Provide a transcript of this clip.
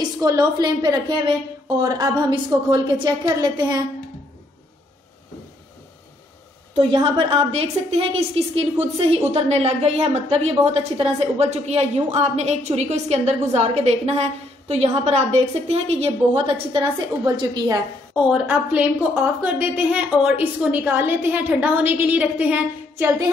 इसको low flame पे रखे हुए और अब हम इसको खोल के चेक कर लेते हैं। तो यहाँ पर आप देख सकते हैं कि इसकी स्किन खुद से ही उतरने लग गई है, मतलब ये बहुत अच्छी तरह से उबल चुकी है। यूं आपने एक छुरी को इसके अंदर गुजार के देखना है। तो यहाँ पर आप देख सकते हैं कि ये बहुत अच्छी तरह से उबल चुकी है। और अब फ्लेम को ऑफ कर देते हैं और इसको निकाल लेते हैं, ठंडा होने के लिए रखते हैं। चलते हैं।